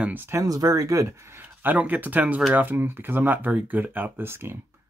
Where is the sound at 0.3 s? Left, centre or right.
Right.